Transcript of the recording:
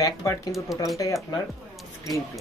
Back part কিন্তু টোটালটাই আপনার স্ক্রিন প্রিন্ট।